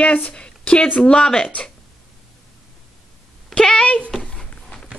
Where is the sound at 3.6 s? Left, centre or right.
Centre.